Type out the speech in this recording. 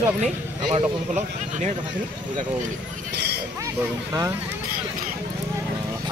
আপুনি আমাৰ দৰ্শকসকলক ধুনীয়াকৈ কথাখিনি বুজাই ক'ব বুলি। Bo wngkha.